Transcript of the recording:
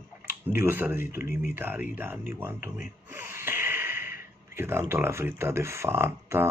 Non dico stare zitto, limitare i danni quantomeno, perché tanto la frittata è fatta.